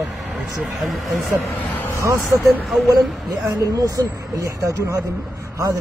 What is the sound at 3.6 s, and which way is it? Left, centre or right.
Speech, right.